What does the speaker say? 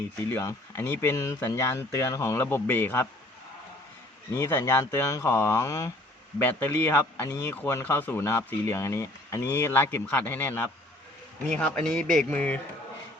สีเหลือง อันนี้เป็นสัญญาณเตือนของระบบเบรกครับ นี่สัญญาณเตือนของแบตเตอรี่ครับ อันนี้ควรเข้าสู่นะครับ สีเหลืองอันนี้ อันนี้รัดเข็มขัดให้แน่นนะครับ นี่ครับ อันนี้เบรกมือ